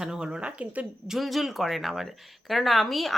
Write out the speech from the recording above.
হলো না, কিন্তু ঝুলঝুল করে না আমার, কারণ আমি।